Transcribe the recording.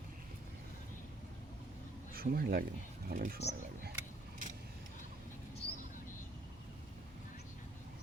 সময় লাগে, ভালোই সময় লাগে।